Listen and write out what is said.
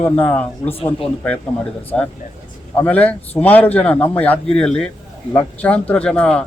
ಉಳಿಸುವಂಥ ಒಂದು ಪ್ರಯತ್ನ ಮಾಡಿದ್ದಾರೆ ಸರ್. ಆಮೇಲೆ ಸುಮಾರು ಜನ ನಮ್ಮ ಯಾದಗಿರಿಯಲ್ಲಿ ಲಕ್ಷಾಂತರ ಜನ.